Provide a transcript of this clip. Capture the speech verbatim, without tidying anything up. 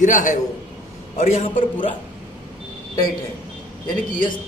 गिरा है वो, और यहाँ पर पूरा टाइट है, यानी कि यस।